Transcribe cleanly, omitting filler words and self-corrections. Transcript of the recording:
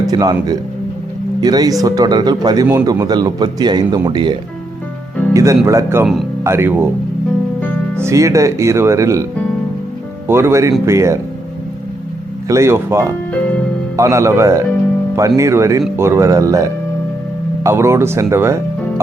4. இறை சொற்றொடர்கள் 13 முதல் 35 முடிய. இதன் விளக்கம் அறிவோம். சீட இருவரில் ஒருவரின் பெயர் கிளையோஃபா. ஆனால் அவர் பன்னிருவரின் ஒருவர் அல்ல. அவரோடு சென்றவர்.